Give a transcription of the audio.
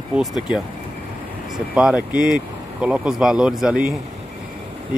Posto aqui, ó. Você para aqui, coloca os valores ali.